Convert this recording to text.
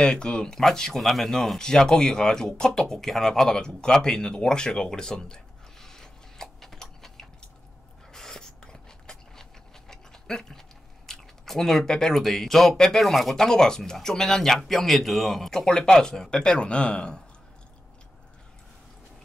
그 마치고 나면은 지하 거기 가가지고 컵떡볶이 하나 받아가지고 그 앞에 있는 오락실 가고 그랬었는데. 오늘 빼빼로데이. 저 빼빼로 말고 딴 거 받았습니다. 쪼매난 약병에도 초콜릿 받았어요. 빼빼로는.